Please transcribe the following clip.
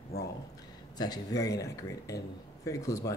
Wrong. It's actually very inaccurate and very close by.